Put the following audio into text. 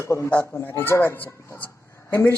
करून दाखवणार आहे ज्वारीच्या पिठाचं. हे मिरची.